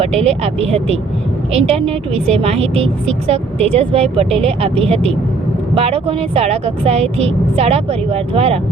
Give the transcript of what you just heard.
પટેલે આપી હતી. ઇન્ટરનેટ વિશે માહિતી શિક્ષક તેજસભાઈ પટેલે આપી હતી. બાળકોને શાળા કક્ષાએથી શાળા પરિવાર દ્વારા.